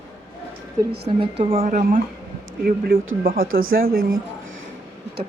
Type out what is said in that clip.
З різними товарами. Люблю тут багато зелені. І так.